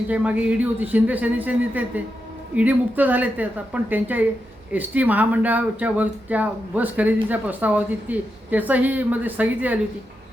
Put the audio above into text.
त्यांच्या मागे ईडी होती. शिंदे सेनेचे नेते ते ईडी मुक्त झाले ते आता, पण त्यांच्या ST महामंडळाच्या वरच्या बस खरेदीच्या प्रस्तावावरती ती त्याचाही मध्ये स्थगिती आली होती.